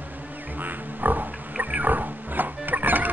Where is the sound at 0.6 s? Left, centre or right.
Right.